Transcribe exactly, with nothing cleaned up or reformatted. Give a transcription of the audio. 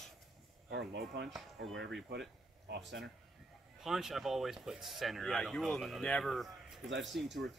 Or low punch, or wherever you put it, off center? Punch, I've always put center. I don't know Yeah, you will about other never. Because I've seen two or three.